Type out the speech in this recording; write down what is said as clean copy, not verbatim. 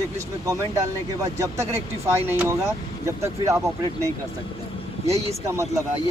Checklist में comment डालने के बाद जब तक रेक्टिफाई नहीं होगा जब तक फिर आप ऑपरेट नहीं कर सकते हैं, यही इसका मतलब है।